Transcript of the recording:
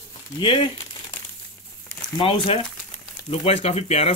ये माउस है, look wise काफी प्यारा।